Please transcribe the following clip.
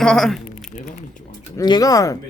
얘가.